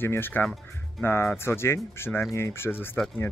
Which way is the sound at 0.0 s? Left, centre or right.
Left.